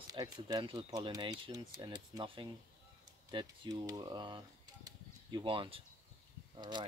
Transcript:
Accidental pollinations, and it's nothing that you want. All right.